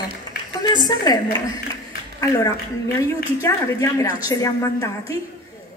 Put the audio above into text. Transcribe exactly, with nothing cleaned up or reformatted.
Come a Sanremo. Allora, mi aiuti Chiara, vediamo Grazie. Chi ce li ha mandati.